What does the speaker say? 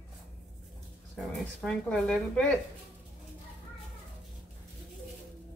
So we sprinkle a little bit.